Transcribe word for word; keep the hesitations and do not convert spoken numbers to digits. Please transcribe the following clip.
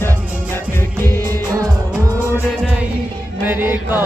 जन्नत की हूर नहीं मेरी।